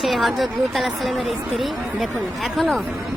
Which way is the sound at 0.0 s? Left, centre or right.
Centre.